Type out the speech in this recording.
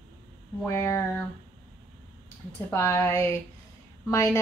Where to buy my